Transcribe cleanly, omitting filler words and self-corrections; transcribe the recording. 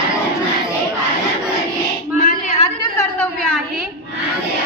माझे आद्य कर्तव्य आहे.